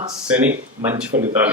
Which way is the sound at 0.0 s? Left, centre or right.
Centre.